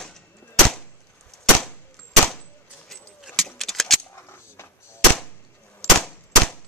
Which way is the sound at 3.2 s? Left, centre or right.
Centre.